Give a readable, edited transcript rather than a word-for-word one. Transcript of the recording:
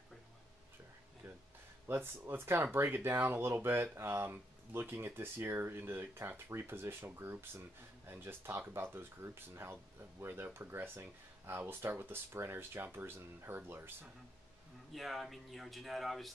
Right away. Sure. Yeah. Good. Let's kind of break it down a little bit, looking at this year into kind of three positional groups and just talk about those groups and where they're progressing. We'll start with the sprinters, jumpers, and hurdlers. Mm-hmm. Yeah, I mean, you know, Jeanette obviously.